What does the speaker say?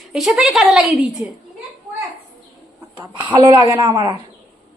এসে থেকে কাজে লাগিয়ে দিয়েছে। তা ভালো লাগে না আমার আর।